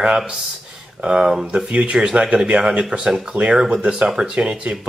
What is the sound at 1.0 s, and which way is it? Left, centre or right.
Speech, right.